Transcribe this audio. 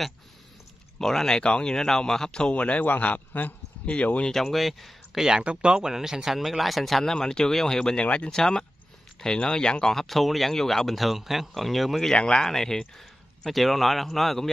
Bộ lá này còn gì nữa đâu mà hấp thu mà để quang hợp. Ví dụ như trong cái dạng tốt tốt mà nó xanh xanh, mấy cái lá xanh xanh đó mà nó chưa có dấu hiệu bệnh vàng lá chín sớm á, thì nó vẫn còn hấp thu, nó vẫn vô gạo bình thường ha. Còn như mấy cái vàng lá này thì nó chịu đâu nổi đâu, nó cũng.